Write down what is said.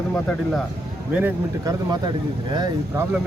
ಮಾತಾಡಿಲ್ಲ. ಮ್ಯಾನೇಜ್ಮೆಂಟ್ ಕರೆದು ಮಾತಾಡಿದಿದ್ರೆ ಈ ಪ್ರಾಬ್ಲಮ್.